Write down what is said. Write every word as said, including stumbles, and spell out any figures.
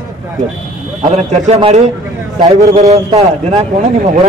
ಅದನ್ನ ಚರ್ಚೆ ಮಾಡಿ ಸಾಹೇಬರು ಬರುವಂತ ದಿನಾಂಕವನ್ನು ನಿಮ್ಮ ಹೋರಾಟ.